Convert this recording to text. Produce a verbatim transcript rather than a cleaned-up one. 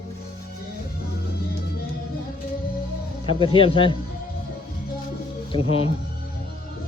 ทับกระเทียมใส่ จังหอม.